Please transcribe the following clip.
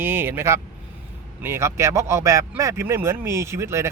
เห็นไหมครับ นี่ครับแกะบล็อกออกแบบแม่พิมพ์ได้เหมือนมีชีวิตเลยนะ